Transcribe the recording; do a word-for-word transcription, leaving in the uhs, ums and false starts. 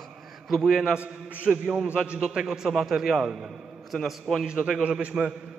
Próbuje nas przywiązać do tego, co materialne. Chce nas skłonić do tego, żebyśmy